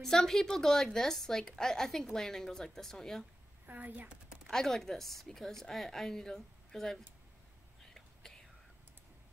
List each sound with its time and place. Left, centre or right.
0.0 s a woman's voice: centre
3.6 s a woman's voice: right
4.5 s a woman's voice: centre
7.8 s whispering: centre